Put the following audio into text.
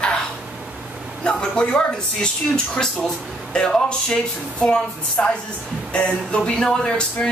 No, but what you are going to see is huge crystals, all shapes and forms and sizes, and there'll be no other experience.